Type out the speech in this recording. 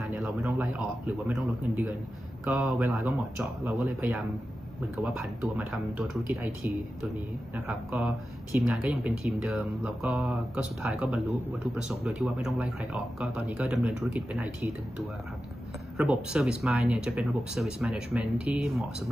านเนี่ยเราไม่ต้องไล่ออกหรือว่าไม่ต้องลดเงินเดือน ก็เวลาก็เหมาะเจาะเราก็เลยพยายามเหมือนกับว่าผันตัวมาทำตัวธุรกิจ IT ตัวนี้นะครับ ก็ทีมงานก็ยังเป็นทีมเดิม แล้วก็สุดท้ายก็บรรลุวัตถุประสงค์โดยที่ว่าไม่ต้องไล่ใครออก ก็ตอนนี้ก็ดำเนินธุรกิจเป็น IT เต็มตัวครับ ระบบ Service Mind เนี่ยจะเป็นระบบ Service Management ที่เหมาะสำหรับ